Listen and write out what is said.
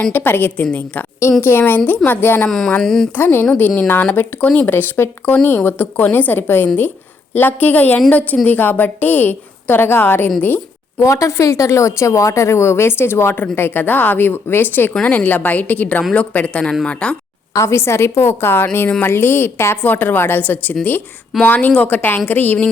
అంటే పరిగెత్తింది. ఇంకేమైంది, మధ్యాహ్నం అంతా నేను దీన్ని నానబెట్టుకొని బ్రష్ పెట్టుకొని ఉతుక్కొని సరిపోయింది. లక్కీగా ఎండ వచ్చింది కాబట్టి త్వరగా ఆరింది. వాటర్ ఫిల్టర్లో వచ్చే water, wastage water ఉంటాయి కదా, అవి వేస్ట్ చేయకుండా నేను ఇలా బయటికి డ్రమ్లోకి పెడతానమాట. అవి సరిపోక నేను మళ్ళీ ట్యాప్ వాటర్ వాడాల్సి వచ్చింది. మార్నింగ్ ఒక ట్యాంకర్, ఈవినింగ్.